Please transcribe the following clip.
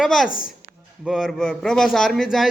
प्रभास. बर बर, प्रभास आर्मीत जाय.